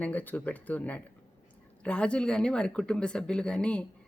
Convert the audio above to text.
చూపెడుతూ ఉన్నాడు. రాజులు కానీ వారి కుటుంబ సభ్యులు కానీ.